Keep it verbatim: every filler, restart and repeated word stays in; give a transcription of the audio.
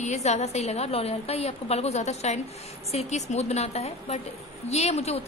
ये ज़्यादा सही लगा लॉरियल का। ये आपको बालों को ज़्यादा shine, silkie smooth बनाता है, बट ये मुझे।